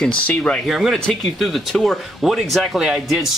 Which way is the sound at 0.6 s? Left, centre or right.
Centre.